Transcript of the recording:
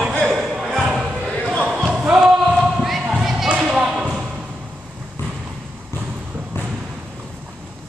Hey, I got it. Come on, come on.